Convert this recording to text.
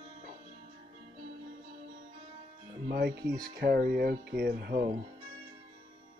Mikey's Karaoke at Home.